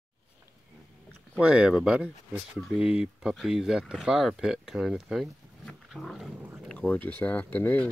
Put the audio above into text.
Well, hey everybody, this would be puppies at the fire pit kind of thing. Gorgeous afternoon.